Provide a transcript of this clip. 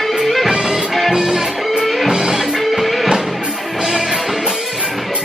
(no speech)